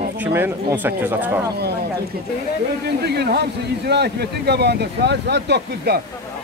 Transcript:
2018-də çıxarılıb. Dördüncü gün hamısı icra hakimiyyətinin qabağında saat 9-da.